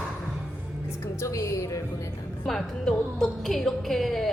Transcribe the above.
그래서 금쪽이를 보내다가. 정말 근데 어떻게 이렇게.